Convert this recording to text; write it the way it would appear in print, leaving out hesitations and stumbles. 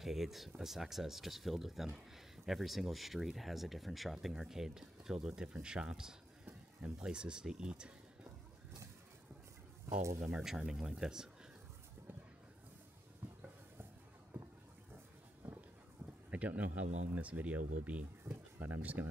Arcades. Asakusa is just filled with them. Every single street has a different shopping arcade filled with different shops and places to eat. All of them are charming like this. I don't know how long this video will be, but I'm just going to